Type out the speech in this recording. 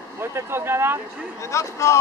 Wojtek, co zmiana? Nie dotknął!